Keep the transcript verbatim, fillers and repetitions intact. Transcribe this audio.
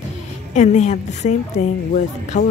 And they have the same thing with color.